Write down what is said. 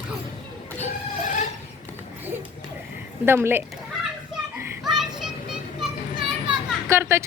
दमले. करतोय.